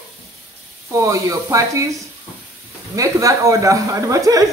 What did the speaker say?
For your parties, make that order. Advertise.